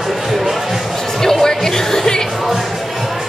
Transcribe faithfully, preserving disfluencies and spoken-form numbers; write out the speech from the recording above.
She's still working on it.